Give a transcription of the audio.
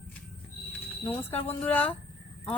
নমস্কার বন্ধুরা।